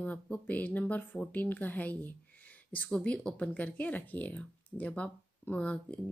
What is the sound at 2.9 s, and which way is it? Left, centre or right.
A woman's voice, centre.